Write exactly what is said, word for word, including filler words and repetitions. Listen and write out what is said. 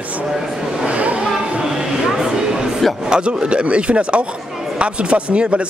Ja, also ich finde das auch absolut faszinierend, weil es